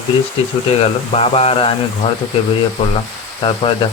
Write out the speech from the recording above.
বৃষ্টি ছুটে গেল। বাবা আর আমি ঘর থেকে বেরিয়ে পড়লাম। তারপরে দেখো।